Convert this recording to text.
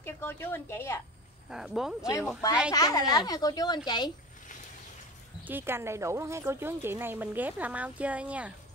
Cho cô chú anh chị ạ. 4 triệu một bệ khá là lớn nha cô chú anh chị. Chi cành đầy đủ luôn ha cô chú anh chị, này mình ghép là mau chơi nha.